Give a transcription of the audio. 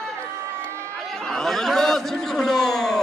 好，请举手。